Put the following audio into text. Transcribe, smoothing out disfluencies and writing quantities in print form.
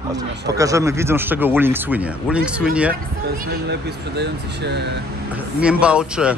Pokażemy widzom, z czego Wuling słynie. Wuling słynie. To jest najlepiej sprzedający się Miębaocze.